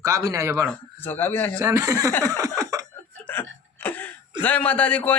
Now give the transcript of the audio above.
કાપી નાખ્યો બાળો. તો કાપી નાખ્યો. છે ને? જય માતાજી. કોઈ.